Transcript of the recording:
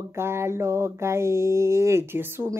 Lɔga lɔga e, Jesu.